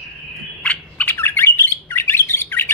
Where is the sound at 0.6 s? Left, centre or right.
Centre.